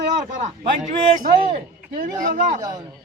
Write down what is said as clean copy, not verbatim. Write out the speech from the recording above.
व्यवहार करा. 25. नाही, 23,000.